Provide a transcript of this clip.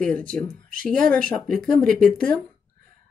Ștergem și iarăși aplicăm, repetăm.